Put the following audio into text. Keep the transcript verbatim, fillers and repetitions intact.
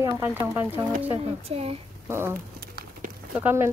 Yang panjang-panjang aja. Aja. Heeh. Suka main.